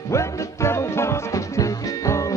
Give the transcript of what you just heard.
When the devil wants to take it all.